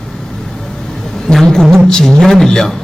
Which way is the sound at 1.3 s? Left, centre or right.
Centre.